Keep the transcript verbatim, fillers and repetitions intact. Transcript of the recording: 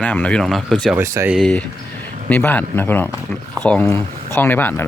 น้ำนะพี่น้องเนาะเพิ่นสิเอาไปใส่ ในบ้านนะพี่น้องคลองคลองในบ้านนั่นแหละ.